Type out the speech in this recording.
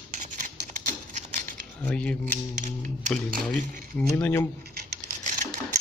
Блин, а ведь мы на нем.